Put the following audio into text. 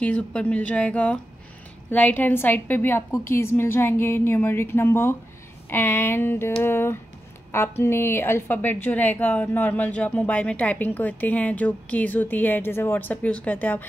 Keys ऊपर मिल जाएगा। Right hand side पे भी आपको कीज़ मिल जाएंगे, numeric number and आपने अल्फ़ाबेट जो रहेगा नॉर्मल जो आप मोबाइल में टाइपिंग करते हैं जो कीज़ होती है, जैसे व्हाट्सअप यूज़ करते हैं आप।